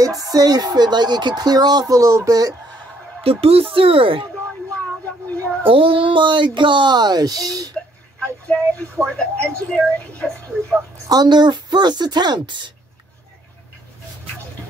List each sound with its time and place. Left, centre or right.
0.2 s speech: right
3.6 s speech: right
5.4 s child singing: right
5.7 s speech: right
8.5 s speech: centre
11.1 s speech: right